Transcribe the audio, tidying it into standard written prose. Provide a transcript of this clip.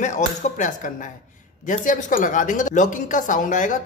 और इसको प्रेस करना है। जैसे आप इसको लगा देंगे तो लॉकिंग का साउंड आएगा।